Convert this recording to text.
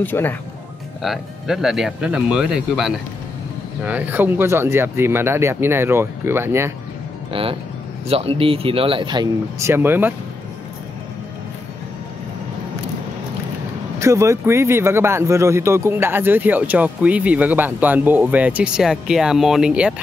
Chỗ nào. Đấy, rất là đẹp, rất là mới đây quý bạn này. Đấy, không có dọn dẹp gì mà đã đẹp như này rồi quý bạn nhé. Đấy, dọn đi thì nó lại thành xe mới mất. Thưa với quý vị và các bạn, vừa rồi thì tôi cũng đã giới thiệu cho quý vị và các bạn toàn bộ về chiếc xe Kia Morning S.